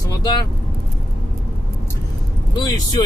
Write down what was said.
Вода. Ну и все.